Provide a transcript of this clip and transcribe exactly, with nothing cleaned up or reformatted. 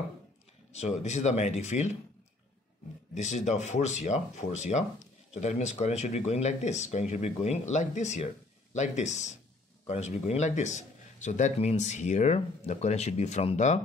So this is the magnetic field, this is the force here, force here. So that means current should be going like this, current should be going like this here, like this. Current should be going like this. So that means here the current should be from the